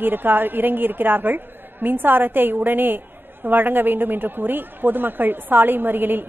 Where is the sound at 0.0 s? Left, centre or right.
Right.